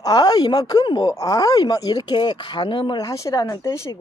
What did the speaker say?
아, 이만큼 뭐, 아, 이렇게 가늠을 하시라는 뜻이고.